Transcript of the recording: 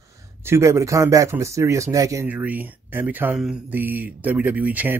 To be able to come back from a serious neck injury and become the WWE champion.